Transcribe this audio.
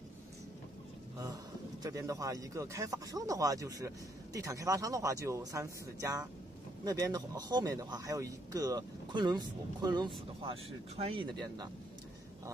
这边的话，一个开发商的话，就是地产开发商的话，就三四家。那边的话，后面的话还有一个昆仑府，昆仑府的话是川艺那边的。